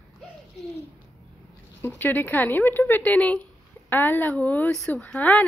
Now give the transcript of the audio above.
चूड़ी खानी है मिट्टू बेटे ने। अल्लाह सुभान।